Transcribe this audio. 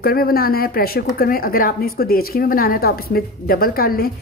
Cooker में बनाना है, pressure cooker में। अगर आपने इसको देगची में बनाना है तो आप इसमें डबल कर लें।